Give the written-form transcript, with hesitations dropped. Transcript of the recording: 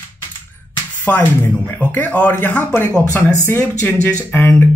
File menu में। Okay, और यहां पर एक ऑप्शन है save changes and